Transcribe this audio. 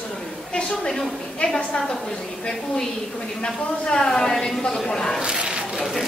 E sono venuti, è bastato così, per cui, come dire, una cosa è venuta dopo l'altra.